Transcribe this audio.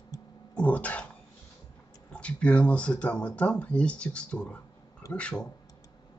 Вот. Теперь у нас и там, и там есть текстура. Хорошо.